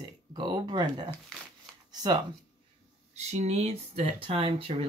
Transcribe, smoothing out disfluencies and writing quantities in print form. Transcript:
Go Brenda. So she needs that time to relax.